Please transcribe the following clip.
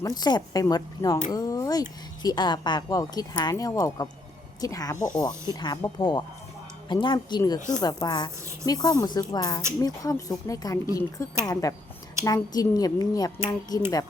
มันแซ่บไปหมดพี่น้องเอ้ยสิอ้าปากเว้าคิดหาแนวเว้ากับคิดหาบ่ออกคิดหาบ่พ้อ พยายามกินก็คือแบบว่า มีความรู้สึกว่ามีความสุขในการกินคือการแบบนั่งกินเงียบๆนั่งกินแบบ